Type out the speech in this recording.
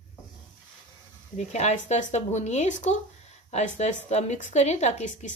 देखिए आहिस्ता आहिस्ता भूनिए इसको, आहिस्ता आहिस्ता मिक्स करें ताकि इसकी।